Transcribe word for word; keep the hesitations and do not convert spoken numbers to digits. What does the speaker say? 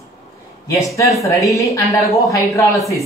Esters readily undergo hydrolysis.